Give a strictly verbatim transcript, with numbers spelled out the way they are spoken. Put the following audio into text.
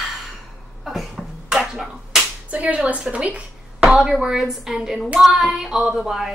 Okay, back to normal. So here's your list for the week. All of your words end in Y, all of the